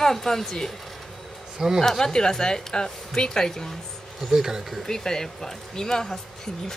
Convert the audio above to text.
万パンチ。 3万。あ、待ってください。あ、 V からいきます。あ、 V からいく。 V からやっぱ2万8000、2。